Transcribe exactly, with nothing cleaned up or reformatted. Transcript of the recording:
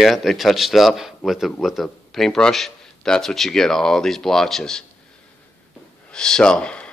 Yeah, they touched it up with the, with the paintbrush. That's what you get, all these blotches. So.